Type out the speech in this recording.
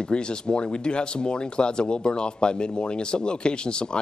Degrees this morning. We do have some morning clouds that will burn off by mid-morning. In some locations, some